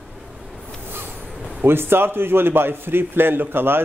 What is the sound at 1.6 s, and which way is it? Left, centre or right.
A man's voice, right.